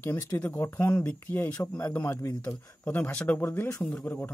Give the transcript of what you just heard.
কেমিস্ট্রিতে গঠন, বিক্রিয়া এইসব একদম মাস্ট বি দিতে হবে। প্রথমে ভাষাটা উপরে দিলে সুন্দর করে গঠন।